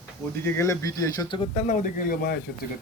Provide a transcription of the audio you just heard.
ওদিকে গেলে বিটি সহ্য করতাম না, ওদিকে গেলে মা সহ্য করতে।